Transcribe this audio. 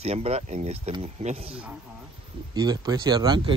Siembra en este mes. Y después se arranca.